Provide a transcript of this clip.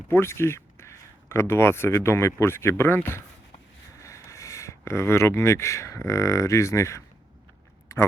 Польський. К2 — це відомий польський бренд, виробник різних.